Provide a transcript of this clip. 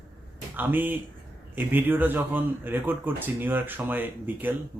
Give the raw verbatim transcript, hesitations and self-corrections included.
আমি এই ভিডিওটা যখন রেকর্ড করছি নিউ ইয়র্ক সময় বিকেল।